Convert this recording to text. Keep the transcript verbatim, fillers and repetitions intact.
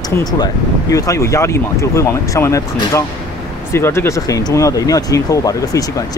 冲出来，因为它有压力嘛，就会往上面膨胀。所以说这个是很重要的，一定要提醒客户把这个废气管。